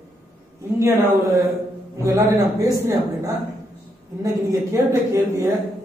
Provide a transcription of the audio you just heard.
இங்கே நான் ஒரு உங்க எல்லாரையும் நான் பேசினேன் அப்படின்னா, இன்னைக்கு நீங்க கேட்ட கேள்வியை.